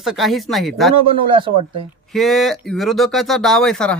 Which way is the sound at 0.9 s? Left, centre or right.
Centre.